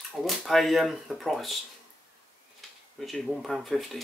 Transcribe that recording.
I won't pay the price, which is £1.50.